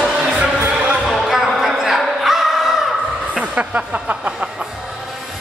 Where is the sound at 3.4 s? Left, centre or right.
Right.